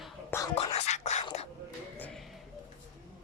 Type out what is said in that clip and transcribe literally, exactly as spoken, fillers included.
Balkona saklandım.